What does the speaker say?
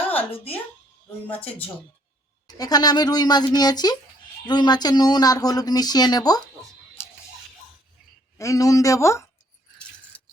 আলু দিয়ে রুই মাছের ঝোল। এখানে আমি রুই মাছ নিয়েছি। রুই মাছের নুন আর হলুদ মিশিয়ে নেব। এই নুন দেব।